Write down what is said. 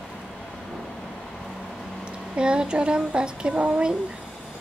Air Jordan basketball ring.